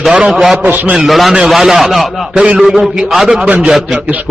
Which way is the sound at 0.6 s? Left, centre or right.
Right.